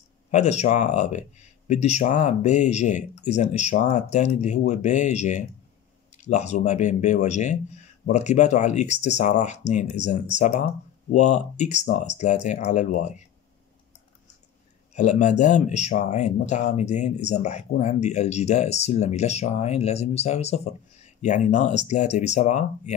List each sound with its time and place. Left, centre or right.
0.3 s speech: left
15.0 s speech: left